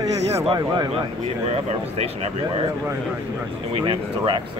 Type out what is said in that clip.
We have a representation everywhere. And we handle direct.